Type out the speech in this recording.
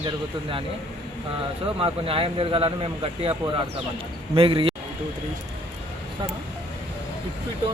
జరుగుతుంది అని. సో మాకు న్యాయం జరగాలని మేము గట్టిగా పోరాడతామని. మీకు 2 3 ఇప్పిటో.